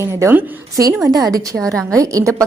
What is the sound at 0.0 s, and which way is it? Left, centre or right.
Speech, right.